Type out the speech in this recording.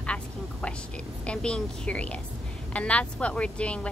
Asking questions and being curious. And that's what we're doing with